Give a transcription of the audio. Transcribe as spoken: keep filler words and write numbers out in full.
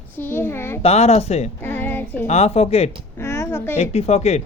She has তার আছে। তার আছে। আ পকেট। আ পকেট। একটি পকেট।